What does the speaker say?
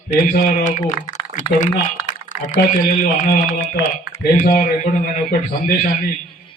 ప్రేమ్ సాగర్ రావుకు ఇక్కడున్న అక్కా చెల్లెళ్ళు అన్నదమ్ములంతా ప్రేమ్ సాగర్ ఎక్కడున్నారనే ఒకటి సందేశాన్ని.